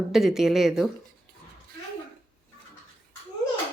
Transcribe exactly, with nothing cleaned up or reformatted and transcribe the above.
ದೊಡ್ಡದಿತ್ತು ಎಲೆ ಅದು.